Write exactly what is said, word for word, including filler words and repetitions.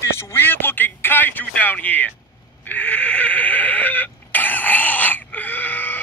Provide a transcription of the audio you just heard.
This weird-looking kaiju down here.